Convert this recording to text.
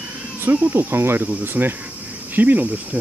そういうことを考えるとですね、日々のですね、